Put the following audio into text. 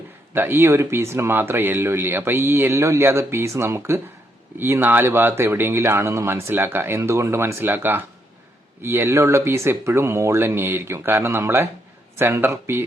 ഈ ഒരു പീസിന് മാത്രം യെല്ലോ ഇല്ലേ. അപ്പോൾ ഈ യെല്ലോ ഇല്ലാത്ത പീസ് നമുക്ക് ഈ നാല് ഭാഗത്ത് എവിടെയെങ്കിലും ആണെന്ന് മനസ്സിലാക്കാം. എന്തുകൊണ്ട് മനസ്സിലാക്കാം? ഈ യെല്ലോ ഉള്ള പീസ് എപ്പോഴും മുകളിൽ തന്നെയായിരിക്കും. കാരണം നമ്മളെ സെന്റർ.